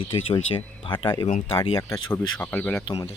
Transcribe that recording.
চলছে ভাটা এবং তারই একটা ছবি সকালবেলা তোমাদের।